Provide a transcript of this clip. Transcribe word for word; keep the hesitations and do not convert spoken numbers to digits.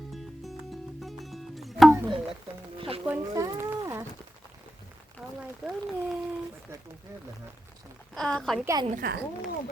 น่ารักจังเลย ขอบคุณค่ะ Oh my goodness. มาจากกรุงเทพเหรอฮะ เอ่อขอนแก่นค่ะ